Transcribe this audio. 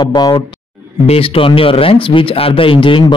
About based on your ranks, which are the engineering.